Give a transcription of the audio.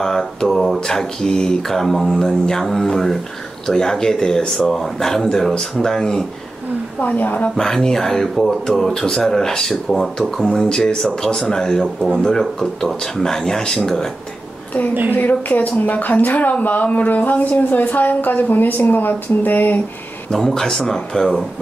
또 자기가 먹는 약물 또 약에 대해서 나름대로 상당히 많이 알고 또 조사를 하시고 또 그 문제에서 벗어나려고 노력도 참 많이 하신 것 같아요. 네, 그래서 이렇게 정말 간절한 마음으로 황심소에 사연까지 보내신 것 같은데 너무 가슴 아파요.